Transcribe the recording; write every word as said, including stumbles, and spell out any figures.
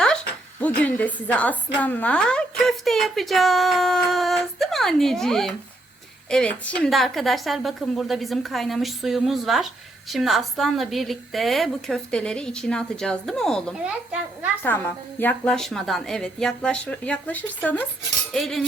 Bugün de size Aslan'la köfte yapacağız. Değil mi anneciğim? Evet, şimdi arkadaşlar bakın burada bizim kaynamış suyumuz var. Şimdi Aslan'la birlikte bu köfteleri içine atacağız, değil mi oğlum? Evet, yaklaşmadan. Tamam. Yaklaşmadan, evet. Yaklaş, yaklaşırsanız eliniz